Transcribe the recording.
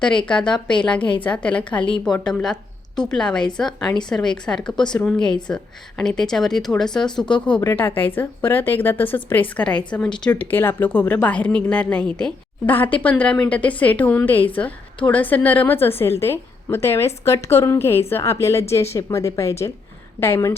तर एखादा पेला घ्यायचा, त्याला खाली बॉटमला तूप लावायचं आणि सर्व एकसारखं पसरून घ्यायचं आणि त्याच्यावरती थोडंसं सुकं खोबरं टाकायचं. परत एकदा तसंच प्रेस करायचं, म्हणजे चिटकेल आपलं खोबरं, बाहेर निघणार नाही ते. 10 ते 15 मिनटं ते सेट होऊन द्यायचं. थोडंसं नरमच असेल ते, मग त्यावेळेस कट करून घ्यायचं आपल्याला जे शेपमध्ये पाहिजे, डायमंड.